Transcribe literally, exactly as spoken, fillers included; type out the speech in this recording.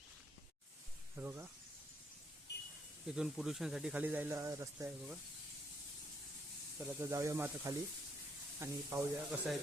हे बघा, इथून पुरुषांसाठी खाली जायला रस्ता आहे बघा. तर आता जाऊया मग आता खाली आणि पाहूया कसं आहे.